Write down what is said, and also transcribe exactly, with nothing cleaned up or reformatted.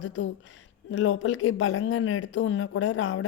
లోపలికి బలంగా నెడుతూ ఉన్నా కూడా రావడం.